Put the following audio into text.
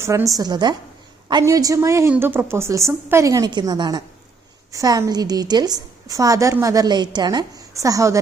Preference ഉള്ളത്. അനുയോജ്യമായ Hindu പ്രപ്പോസൽസും പരിഗണിക്കുന്നതാണ്. Family details: father, mother ലേറ്റാണ്. സഹോദരൻ.